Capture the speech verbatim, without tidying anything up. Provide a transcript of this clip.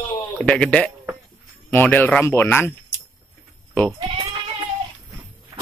Gede-gede, model rambonan. Tuh.